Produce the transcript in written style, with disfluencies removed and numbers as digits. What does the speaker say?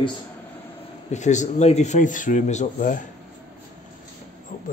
Because Lady Faith's room is up there. Up